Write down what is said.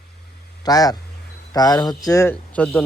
Tyre হচ্ছে 14।